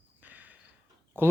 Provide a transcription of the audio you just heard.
Коли